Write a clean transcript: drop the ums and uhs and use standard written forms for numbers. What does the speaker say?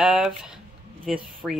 Of the free